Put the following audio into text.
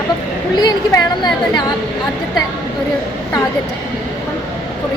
അപ്പം പുള്ളിയെ എനിക്ക് വേണമെന്നായിരുന്നു എന്റെ ആദ്യത്തെ ഒരു ടാർഗറ്റ്. അപ്പം കുറേ.